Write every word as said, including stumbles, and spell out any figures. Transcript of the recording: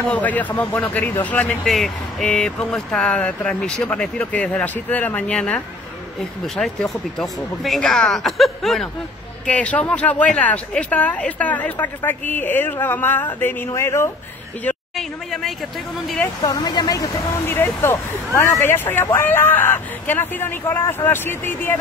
Bocadillo de jamón. Bueno, querido, solamente eh, pongo esta transmisión para deciros que desde las siete de la mañana... Es que me sale este ojo pitojo. Porque... ¡Venga! Bueno, que somos abuelas. Esta, esta, esta que está aquí es la mamá de mi nuero. Y yo... No me llaméis, que estoy con un directo, no me llaméis, que estoy con un directo. Bueno, que ya soy abuela, que ha nacido Nicolás a las siete y diez.